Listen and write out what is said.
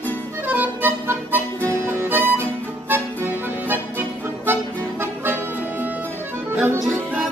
É um ditado.